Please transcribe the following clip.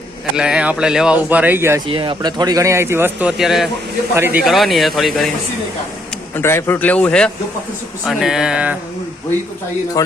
એટલે અહીંયા આપણે લેવા ઊભા રહી ગયા છીએ. આપણે થોડી ઘણી અહીંથી વસ્તુ અત્યારે ખરીદી કરવાની છે. થોડી ઘણી ડ્રાયફ્રૂટ લેવું છે અને वही तो चाहिए ना।